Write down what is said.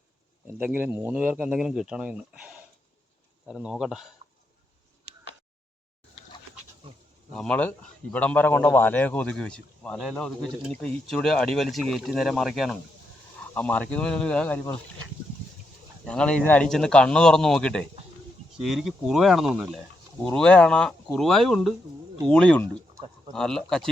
എന്തെങ്കിലും 3 പേർക്ക് എന്തെങ്കിലും കിട്ടണമെന്ന് കാര്യം നോക്കട്ടെ. നമ്മൾ ഇവിടം വരെ കൊണ്ട വലയൊക്കെ ഒതുക്കി വെച്ചു. വലയെല്ലാം ഒതുക്കി വെച്ചിട്ട് ഇനിയിപ്പോൾ ഇച്ചിരി അടി വലിച്ച് കയറ്റി നേരെ മറിക്കാനുണ്ട്. ആ മറിക്കുന്നതിനൊരു വേറെ കാര്യം പറഞ്ഞു. ഞങ്ങൾ ഇതിനടി ചെന്ന് കണ്ണ് തുറന്ന് നോക്കിയിട്ടേ ശരിക്കും കുറുവയാണെന്ന് തോന്നുന്നില്ലേ? കുറുവയാണ്, കുറുവായും ഉണ്ട്, തൂളിയുണ്ട്, നല്ല കച്ചി.